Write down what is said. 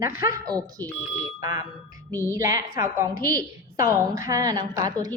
นะคะ โอเค ตามนี้และชาวกองที่2ค่ะนางฟ้าตัวที่